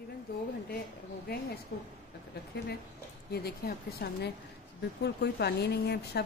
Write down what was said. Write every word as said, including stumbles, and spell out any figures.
तकरीबन दो घंटे हो गए हैं इसको रखे हुए। ये देखें आपके सामने बिल्कुल कोई पानी नहीं है, सब।